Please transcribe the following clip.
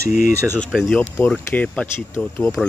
Sí, se suspendió porque Pachito tuvo problemas.